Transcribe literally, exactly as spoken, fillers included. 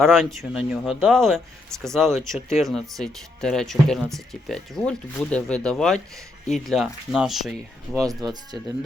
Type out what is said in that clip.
Гарантію на нього дали, сказали, чотирнадцять чотирнадцять і п'ять вольт буде видавати і для нашої ВАЗ двадцять один.